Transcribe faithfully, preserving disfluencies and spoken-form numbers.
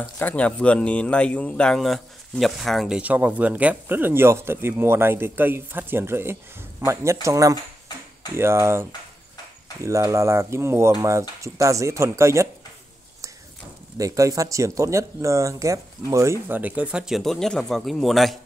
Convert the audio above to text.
Các nhà vườn thì nay cũng đang nhập hàng để cho vào vườn ghép rất là nhiều, tại vì mùa này thì cây phát triển rễ mạnh nhất trong năm, thì, thì là là là cái mùa mà chúng ta dễ thuần cây nhất, để cây phát triển tốt nhất, ghép mới và để cây phát triển tốt nhất là vào cái mùa này.